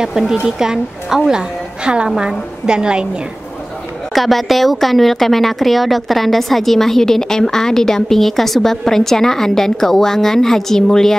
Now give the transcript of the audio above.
Pendidikan, aula, halaman, dan lainnya. Kabag TU Kanwil Kemenag Riau Dr. Andes Haji Mahyudin MA didampingi Kasubag Perencanaan dan Keuangan Haji Mulia